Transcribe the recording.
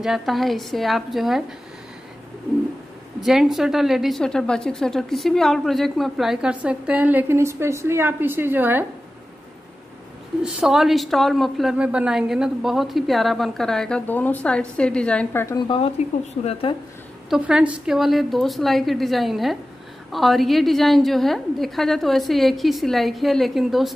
जाता है। इसे आप जो है gents sweater, ladies sweater, बच्चों के स्वेटर, किसी भी ऑल प्रोजेक्ट में अप्लाई कर सकते हैं। लेकिन स्पेशली आप इसे जो है shawl stall muffler में बनाएंगे ना तो बहुत ही प्यारा बनकर आएगा। दोनों साइड से डिज़ाइन पैटर्न बहुत ही खूबसूरत है। तो फ्रेंड्स केवल ये दो सिलाई की डिज़ाइन है और ये डिज़ाइन जो है देखा जाए तो ऐसे एक ही सिलाई की है, लेकिन दो।